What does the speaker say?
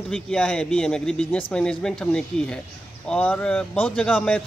भी किया है, ABM agri business management हमने की है और बहुत जगह मैं।